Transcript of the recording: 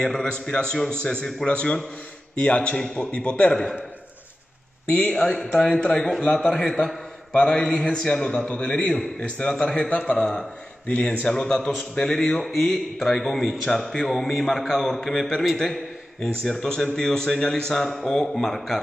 R, respiración, C, circulación y H, hipotermia. Y también traigo la tarjeta para diligenciar los datos del herido. Esta es la tarjeta para diligenciar los datos del herido y traigo mi Sharpie o mi marcador que me permite en cierto sentido señalizar o marcar.